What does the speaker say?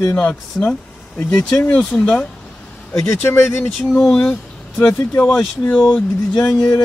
Arkasına. Geçemiyorsun da. Geçemediğin için ne oluyor? Trafik yavaşlıyor, gideceğin yere.